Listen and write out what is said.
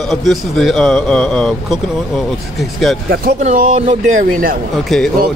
This is the coconut oil. It's got coconut oil, no dairy in that one. Okay. No.